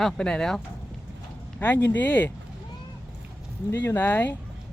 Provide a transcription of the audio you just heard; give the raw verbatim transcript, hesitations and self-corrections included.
อ้าวไปไหนแล้ว ฮะยินดี ยินดีอยู่ไหน?